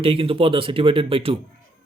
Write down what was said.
কিন্তু পদ আছে, divided by two.